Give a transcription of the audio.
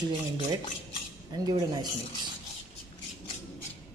Into it and give it a nice mix.